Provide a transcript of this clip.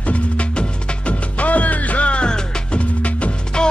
Easy.